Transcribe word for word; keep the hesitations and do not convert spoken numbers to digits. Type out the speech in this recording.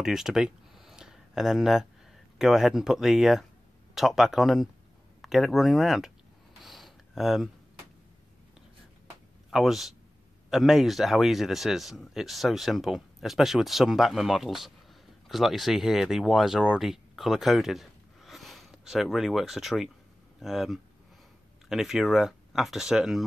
Used to be, and then uh, go ahead and put the uh, top back on and get it running round. Um, I was amazed at how easy this is. It's so simple, especially with some Bachmann models, because like you see here, the wires are already colour coded, so it really works a treat. Um, and if you're uh, after certain